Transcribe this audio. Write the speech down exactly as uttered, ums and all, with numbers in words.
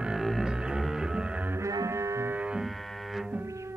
(no speech)